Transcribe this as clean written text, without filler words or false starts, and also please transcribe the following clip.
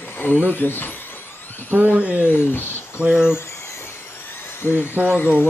Lucas. 4 is Claire. 3 and 4 go.